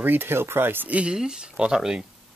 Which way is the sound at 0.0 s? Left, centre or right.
Right.